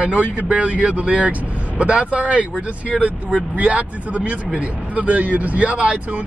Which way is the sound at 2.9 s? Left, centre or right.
Centre.